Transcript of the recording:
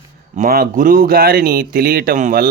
మా గురువు గారిని తెలియటం వల్ల.